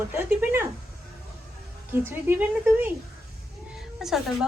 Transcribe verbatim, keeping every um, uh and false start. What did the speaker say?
করতেও দিবে না, কিছুই দিবে না তুমি। সন্তান।